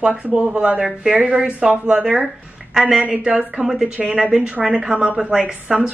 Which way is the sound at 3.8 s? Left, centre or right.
Right.